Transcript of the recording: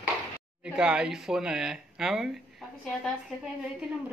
का आईफोन आया है. हाँ मम्मी. आता असले काही.